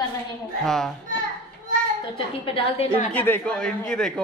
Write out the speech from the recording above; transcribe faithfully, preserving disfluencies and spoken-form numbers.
कर रहे हैं। हाँ। तो चक्की पे डाल देना। इनकी देखो, इनकी देखो।